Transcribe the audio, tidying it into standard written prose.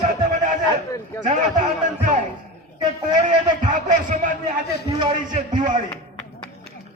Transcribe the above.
સાથે મને આજે જણાવતા આનંદ થાય કે કોળી અને ઠાકોર સમાજની આજે દિવાળી છે, દિવાળી.